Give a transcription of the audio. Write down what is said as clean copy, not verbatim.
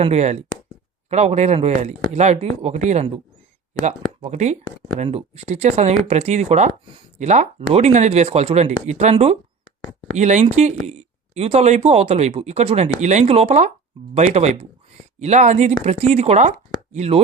2 వేయాలి, ఇక్కడ 1 2 వేయాలి, ఇలా ఇటు 1 2, ఇలా 1 2 స్టిచ్చెస్ అనేవి ప్రతిదీ కూడా ఇలా లోడింగ్ అనేది వేసుకోవాలి. చూడండి, ఇటు రెండు ఈ లైన్కి యువతల వైపు అవతల వైపు, ఇక్కడ చూడండి ఈ లైన్కి లోపల బయట వైపు, ఇలా అనేది ప్రతిదీ కూడా ఈ.